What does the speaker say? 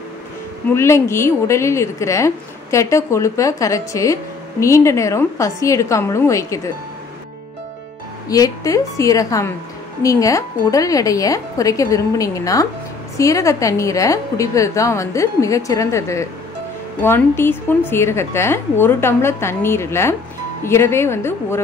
முள்ளங்கி உடலில் இருக்கிற கெட்ட கொழுப்பை கரைச்சி நீண்ட நேரம் பசி எடுக்காமலும் வைக்குது. 8 சீரகம். நீங்கள் உடல் எடையை குறைக்க விரும்புனீங்கன்னா சீரக தண்ணீரை குடிப்பது தான் மிகச்சிறந்தது. 1 டீஸ்பூன் சீரகத்தை ஒரு டம்ளர் தண்ணீரில் இரவே ஊற